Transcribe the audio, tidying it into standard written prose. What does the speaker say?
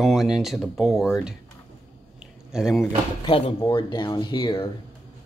Going into the board, and then we've got the pedal board down here.